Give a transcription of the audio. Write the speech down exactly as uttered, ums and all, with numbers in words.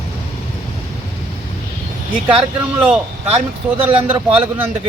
ఈ కార్యక్రమంలో కార్మిక సోదరులందరూ పాల్గొన్నందుకు.